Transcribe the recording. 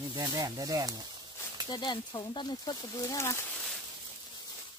Ndaengh ndaengh ndaengh. Ndaengh ndaengh congx daaih ninh cuotv da'mbui naaiv maah.